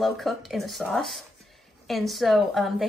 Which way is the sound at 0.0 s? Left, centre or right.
Centre.